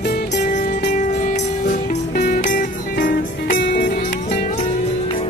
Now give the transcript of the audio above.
(no speech)